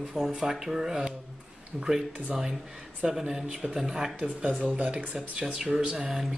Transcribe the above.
Form factor, great design, 7-inch with an active bezel that accepts gestures, and we